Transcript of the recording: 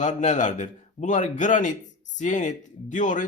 Nelerdir? Bunlar granit, siyenit, diorit.